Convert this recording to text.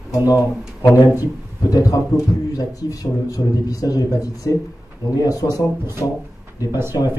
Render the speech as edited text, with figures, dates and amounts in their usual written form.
On est peut-être un peu plus actif sur le dépistage de l'hépatite C. On est à 60% des patients infectés.